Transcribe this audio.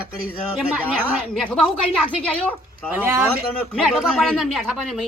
નીકળી છે એ મેઠોબા હું કઈ નાખશે કે આયો? અલ્યા, તને ખબર નહીં. મેઠોબા પડે ને મેઠા પાને.